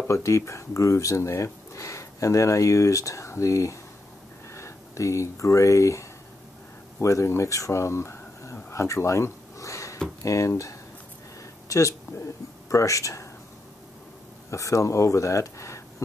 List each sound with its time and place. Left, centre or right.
0.1 s speech: left
8.5 s a sound: left
10.2 s speech: left
12.1 s speech: left
14.5 s speech: left